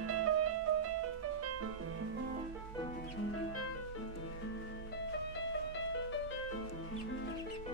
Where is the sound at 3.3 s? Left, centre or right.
Left.